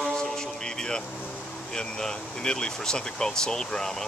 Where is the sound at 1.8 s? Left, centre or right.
Centre.